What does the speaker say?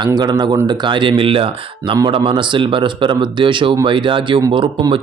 സംഘടന കൊണ്ട് കാര്യമില്ല. നമ്മുടെ മനസ്സിൽ പരസ്പരം വിദ്വേഷവും വൈരാഗ്യവും വെറുപ്പും.